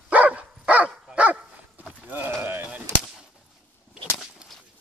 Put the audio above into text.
Good.